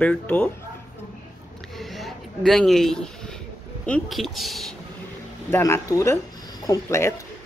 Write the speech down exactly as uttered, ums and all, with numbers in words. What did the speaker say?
Bertô. Ganhei um kit da Natura completo.